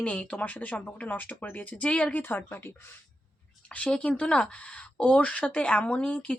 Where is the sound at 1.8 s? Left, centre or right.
Left.